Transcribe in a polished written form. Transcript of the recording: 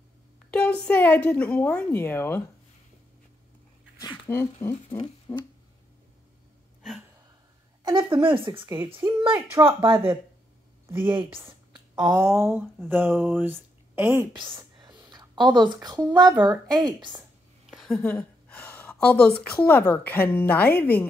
Don't say I didn't warn you. And if the moose escapes, he might trot by the apes. All those apes. All those clever apes. All those clever, conniving